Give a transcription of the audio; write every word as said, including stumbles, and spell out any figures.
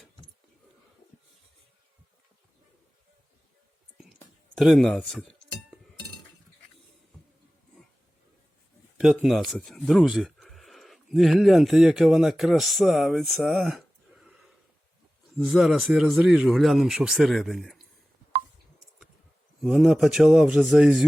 Тринадцять. П'ятнадцять. Друзі, не гляньте, яка вона красавиця, а? Зараз я розріжу, глянемо, що всередині. Вона почала вже за.